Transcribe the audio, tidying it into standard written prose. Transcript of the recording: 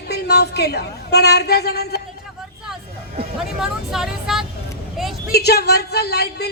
Bill माफ केलं, पण अर्ध्या जणांचं त्याच्या वरचं असतं आणि म्हणून 7.5 HPच्या वरचं लाईट बिल.